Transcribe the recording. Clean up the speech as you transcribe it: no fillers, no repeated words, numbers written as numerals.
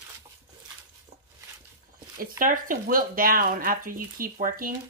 It starts to wilt down after you keep working.